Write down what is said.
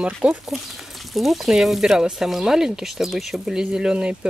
Морковку, лук, но я выбирала самый маленький, чтобы еще были зеленые.